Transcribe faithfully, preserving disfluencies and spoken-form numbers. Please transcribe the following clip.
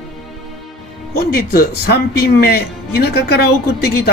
本日さん品目、田舎から送ってきた。